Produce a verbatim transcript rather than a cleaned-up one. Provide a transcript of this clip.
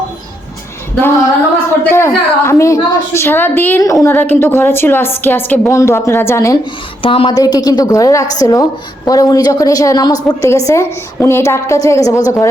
আমি সারাদিন ওনারা কিন্তু ঘরে ছিল, আজকে আজকে বন্ধ আপনারা জানেন। তা আমাদেরকে কিন্তু ঘরে রাখছিল। পরে উনি যখন এসে নামাজ পড়তে গেছে, উনি এটা আটকাতে হয়ে গেছে, বলছে ঘরে।